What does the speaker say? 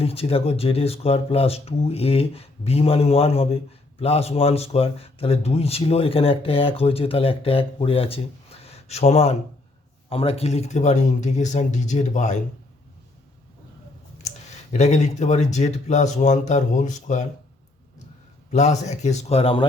লিখছি দেখো, z square plus two a b মানে ওয়ান হবে, plus one square. তাহলে দুই ছিল, এখানে একটা এক হয়েছে, তাহলে একটা এক পড়ে আছে। সমান আমরা কি লিখতে পারি? Integration DZ by, এটাকে লিখতে পারি Z plus one তার whole square plus এক স্কোয়ার আমরা।